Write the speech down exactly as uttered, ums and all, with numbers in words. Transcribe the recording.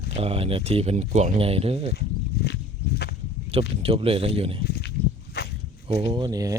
อ่าเนื้อที่เป็นกว้างใหญ่เด้อ จบเป็นจบเลยแล้วอยู่นี่ โอ้นี่.